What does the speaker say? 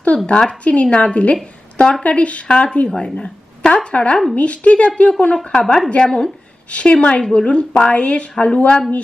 দারচিনি না দিলে তরকারির স্বাদই হয় না। তাছাড়া মিষ্টি জাতীয় কোনো খাবার যেমন সেমাই বলুন, পায়েস, হালুয়া,